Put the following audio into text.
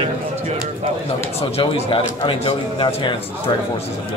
No, so Joey's got it. I mean, Joey, now Terrence Dragon Force is.